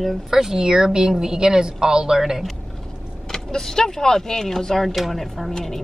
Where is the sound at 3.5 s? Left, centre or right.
Centre.